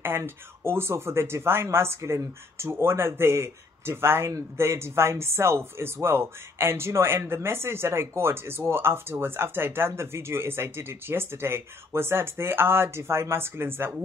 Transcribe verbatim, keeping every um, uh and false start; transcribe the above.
And also for the divine masculine to honor their divine their divine self as well. And you know, and the message that I got as well afterwards, after I done the video as I did it yesterday, was that there are divine masculines that